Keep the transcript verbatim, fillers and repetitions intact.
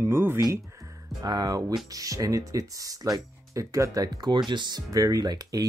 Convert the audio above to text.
Movie, uh, which, and it, it's like, it got that gorgeous, very like